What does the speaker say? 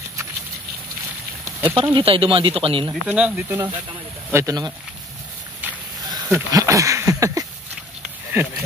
Eh parang hindi tayo dumaan dito kanina. Dito na, dito na. Oh, ito na nga.